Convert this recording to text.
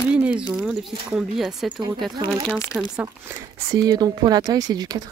Combinaisons, des petites combis à 7,95 € comme ça. C'est donc pour la taille, c'est du